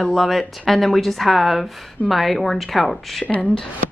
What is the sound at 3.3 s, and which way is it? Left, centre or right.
Speech, left.